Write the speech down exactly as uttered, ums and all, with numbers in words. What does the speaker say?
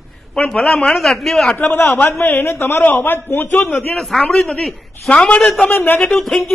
પણ ભલા માણસ, આટલી આટલા બધા અવાજમાં એને તમારો અવાજ પહોંચ્યો જ નથી, એને સાંભળ્યું જ નથી. શા માટે તમે નેગેટિવ થિંકિંગ?